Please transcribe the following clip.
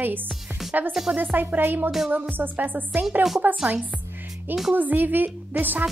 Isso, para você poder sair por aí modelando suas peças sem preocupações. Inclusive, deixar